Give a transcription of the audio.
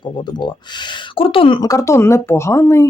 Колода була. Картон непоганий.